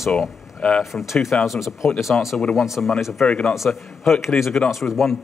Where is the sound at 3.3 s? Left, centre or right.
Centre.